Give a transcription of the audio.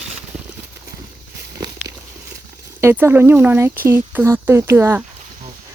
Es txoj hlua nyuj no ne khi txog twg twg?